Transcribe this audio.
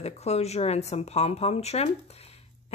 The closure and some pom-pom trim.